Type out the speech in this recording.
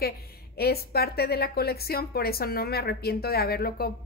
Que es parte de la colección, por eso no me arrepiento de haberlo